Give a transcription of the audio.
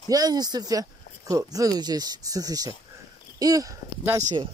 Ja nie syfię, tylko wy ludzie syficie. I dajcie.